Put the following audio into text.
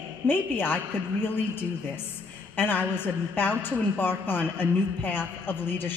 Maybe I could really do this. And I was about to embark on a new path of leadership.